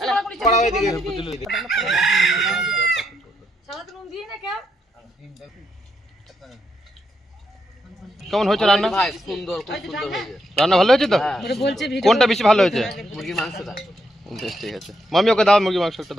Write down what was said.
কেমন হয়েছে রান্না? ভাই সুন্দর, খুব সুন্দর হয়েছে। রান্না ভালো হয়েছে তো? কোনটা বেশি ভালো হয়েছে? মুরগির মাংসটা। বেশ, ঠিক আছে। মামি ওকে দাও মুরগির মাংস একটা।